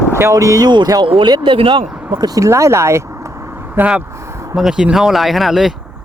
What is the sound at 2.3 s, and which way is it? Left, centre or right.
Speech, right.